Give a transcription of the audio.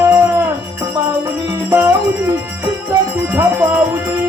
माऊली माऊली चित्त तुझ्या पाऊली.